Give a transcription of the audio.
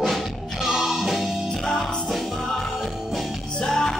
Contrasta male.